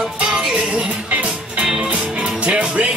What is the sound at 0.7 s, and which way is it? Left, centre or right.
Music, right.